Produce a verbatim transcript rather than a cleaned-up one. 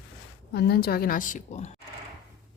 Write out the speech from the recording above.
맞는지 확인하시고.